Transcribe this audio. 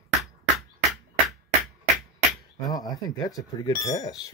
Well, I think that's a pretty good pass.